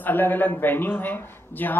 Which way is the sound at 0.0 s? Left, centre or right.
Left.